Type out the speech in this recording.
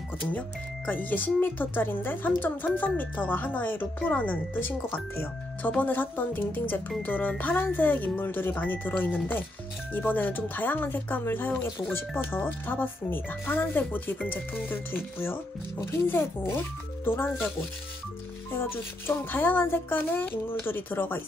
거든요. 그러니까 이게 10m짜리인데 3.33m가 하나의 루프라는 뜻인 것 같아요. 저번에 샀던 딩딩 제품들은 파란색 인물들이 많이 들어있는데 이번에는 좀 다양한 색감을 사용해보고 싶어서 사봤습니다. 파란색 옷 입은 제품들도 있고요. 흰색 옷, 노란색 옷 해가지고 좀 다양한 색감의 인물들이 들어가